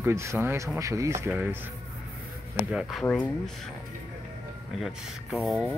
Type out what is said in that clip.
Good size. How much are these guys? They got crows. They got skulls.